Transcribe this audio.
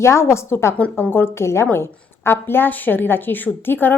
या वस्तू टाकून अंघोळ केल्यामुळे आपल्या शरीराची शुद्धीकरण.